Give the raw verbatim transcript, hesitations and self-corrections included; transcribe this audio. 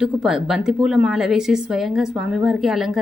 బంతిపూల మాల వేసి స్వయంగా స్వామివారికి అలంకరణ.